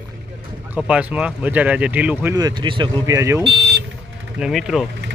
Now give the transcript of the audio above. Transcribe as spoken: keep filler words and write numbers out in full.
કપાસમાં બજાર આજે ઢીલું ખુલ્યું છે, ત્રીસેક રૂપિયા જેવું. અને મિત્રો.